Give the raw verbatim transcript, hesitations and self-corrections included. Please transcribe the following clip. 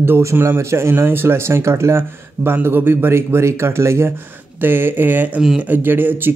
دو شملہ مرچاں، ایہناں دی سلائساں چ کٹ لیا۔ بند گوبھی باریک باریک کٹ لئی ہے۔ اتے ایہہ جیہڑے۔